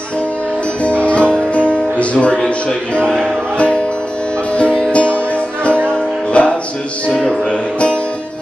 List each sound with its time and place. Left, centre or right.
1.0 s music: left
4.6 s music: left